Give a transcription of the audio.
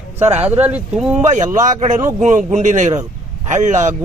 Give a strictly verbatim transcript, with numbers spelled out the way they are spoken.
Sir. ಅದರಲ್ಲಿ ತುಂಬ ಎಲ್ಲ ಕಡೆನೂ ಗು- ಗುಂಡಿನೇ ಇರೋದು, ಹಳ್ಳ.